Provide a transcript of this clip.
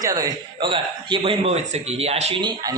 चालू आहे. हो का, ही बहीण भाऊ आहेत सगळी, ही अश्विनी आणि.